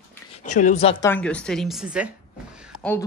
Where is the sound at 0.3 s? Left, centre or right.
Left.